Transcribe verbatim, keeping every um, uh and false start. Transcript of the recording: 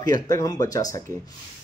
हद तक हम बचा सकें।